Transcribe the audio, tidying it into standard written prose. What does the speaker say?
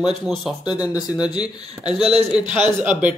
Much more softer than the Synergy, as well as it has a better